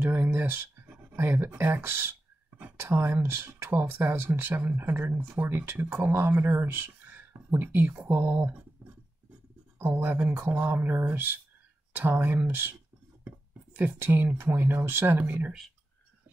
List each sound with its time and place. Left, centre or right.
0.0 s a sound: right
0.3 s speech: right
8.8 s a sound: right
9.8 s speech: right
10.4 s speech: right
10.8 s speech: right
13.7 s speech: right